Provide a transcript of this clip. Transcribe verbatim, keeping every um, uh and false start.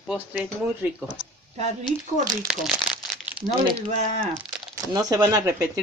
Postre es muy rico. Está rico, rico. No Mire. Les va. No se van a repetir.